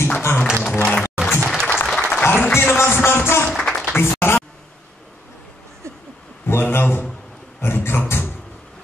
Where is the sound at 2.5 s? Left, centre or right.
Left.